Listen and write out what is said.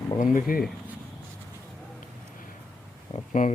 বলেন দেখি। আপনার।